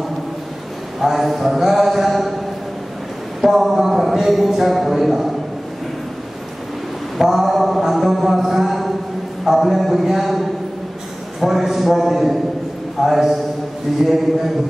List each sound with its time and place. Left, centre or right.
0.9 s a man's voice: centre
3.3 s a man's voice: centre
7.2 s a man's voice: centre